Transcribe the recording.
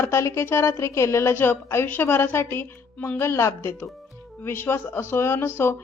हरतालिकेच्या रात्री केलेला जप आयुष्यभरासाठी मंगल लाभ देतो. विश्वास असो या नसो.